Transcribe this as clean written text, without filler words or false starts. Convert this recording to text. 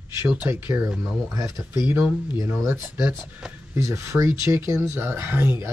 She'll take care of them. I won't have to feed them. You know, these are free chickens. I